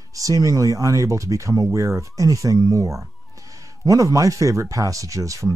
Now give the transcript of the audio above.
seemingly unable to become aware of anything more. One of my favorite passages from